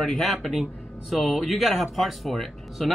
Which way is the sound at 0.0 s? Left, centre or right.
Centre.